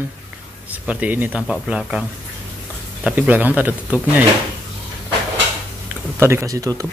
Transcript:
Seperti ini tampak belakang. Tapi belakang tak ada tutupnya ya. Kalau tadi kasih tutup.